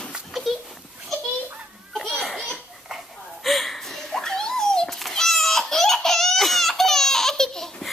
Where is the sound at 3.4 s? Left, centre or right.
Centre.